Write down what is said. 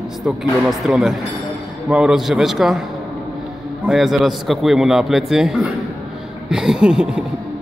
100 kilo na stronę. Mała rozgrzeweczka, a ja zaraz wskakuję mu na plecy.